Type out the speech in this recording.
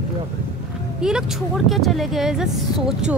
ये लोग छोड़ के चले गए, जस्ट सोचो।